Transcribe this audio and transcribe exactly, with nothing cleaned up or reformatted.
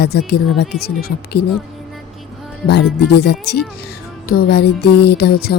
যা কেনার বাকি ছিল সব কিনে বাড়ির দিকে যাচ্ছি। তো বাড়ির দিকে এটা হচ্ছে।